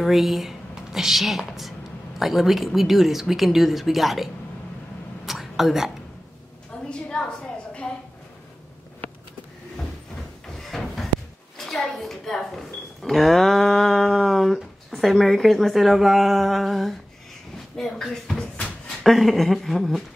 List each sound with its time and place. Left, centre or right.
0.0 s a woman's voice: centre
5.2 s a sound: centre
6.9 s a sound: centre
10.6 s drawer open or close: centre
11.5 s speech: centre
19.0 s a woman's voice: centre